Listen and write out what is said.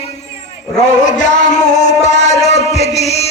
রওজা মুবারক।